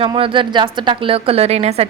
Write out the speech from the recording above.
त्यामुळे जर जास्त टाकलं कलर येण्यासाठी.